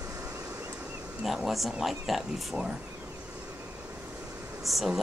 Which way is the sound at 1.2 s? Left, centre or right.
Centre.